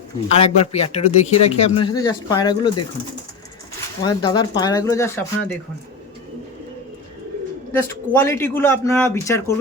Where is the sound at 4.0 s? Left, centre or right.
Centre.